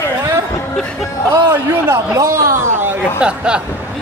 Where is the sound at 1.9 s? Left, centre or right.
Right.